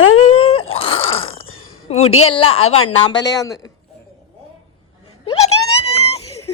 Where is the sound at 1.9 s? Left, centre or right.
Centre.